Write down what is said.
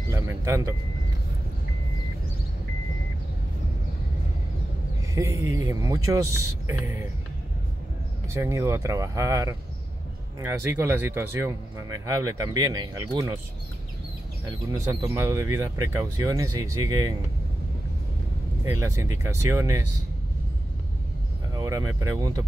Lamentando. Y muchos se han ido a trabajar, así con la situación manejable también, algunos han tomado debidas precauciones y siguen las indicaciones. Ahora me pregunto.